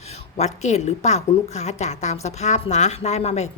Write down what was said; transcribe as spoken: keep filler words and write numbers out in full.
วัดเกตหรือเปล่าคุณลูกค้าจ๋าตามสภาพนะ ได้มาแบบ